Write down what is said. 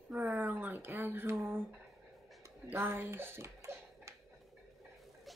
For like actual guys.